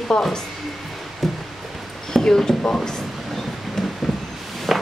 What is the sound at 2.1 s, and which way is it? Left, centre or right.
Speech, centre.